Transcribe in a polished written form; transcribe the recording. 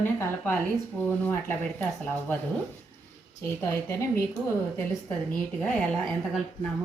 కలపాలి, స్పూను అట్లా పెడితే అసలు అవ్వదు. చేతితో అయితేనే మీకు తెలుస్తుంది నీట్గా ఎలా ఎంత కలుపుతున్నాము.